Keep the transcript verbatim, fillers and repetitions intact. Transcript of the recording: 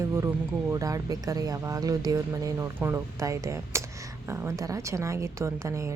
ರೂಮ್ಗೂ ಓಡಾಡ್ಬೇಕಾದ್ರೆ ಯಾವಾಗಲೂ ದೇವ್ರ ಮನೆ ನೋಡ್ಕೊಂಡು ಹೋಗ್ತಾಯಿದ್ದೆ. ಒಂಥರ ಚೆನ್ನಾಗಿತ್ತು ಅಂತಲೇ.